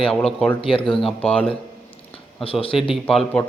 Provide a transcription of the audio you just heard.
அவ்வளோ குவாலிட்டியாக இருக்குதுங்க பால். சொசைட்டிக்கு பால் போட்டால்.